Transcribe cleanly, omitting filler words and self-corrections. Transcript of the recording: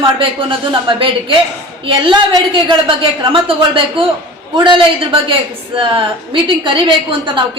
ಮಾಡಬೇಕು ಅನ್ನೋದು ನಮ್ಮ ಬೇಡಿಕೆ. ಈ ಎಲ್ಲ ಬೇಡಿಕೆಗಳ ಬಗ್ಗೆ ಕ್ರಮ ತಗೊಳ್ಬೇಕು. ಕೂಡಲೇ ಇದ್ರ ಬಗ್ಗೆ ಮೀಟಿಂಗ್ ಕರಿಬೇಕು ಅಂತ ನಾವು.